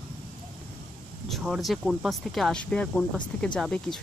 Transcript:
ঝড় যে কোন পাশ থেকে আসবে আর কোন পাশ থেকে যাবে কিছু।